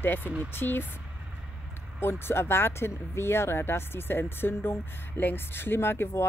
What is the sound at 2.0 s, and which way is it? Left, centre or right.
Speech, left.